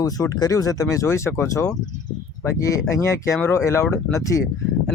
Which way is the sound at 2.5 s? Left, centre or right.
Left.